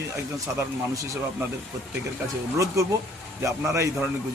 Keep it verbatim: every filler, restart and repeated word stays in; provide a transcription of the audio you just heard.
একজন সাধারণ মানুষ হিসেবে আপনাদের প্রত্যেকের কাছে অনুরোধ করব যে আপনারা এই ধরনের।